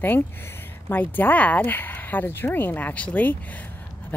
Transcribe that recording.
Thing. My dad had a dream, actually,